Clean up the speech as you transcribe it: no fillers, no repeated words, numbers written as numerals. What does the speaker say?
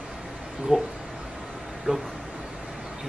5、6。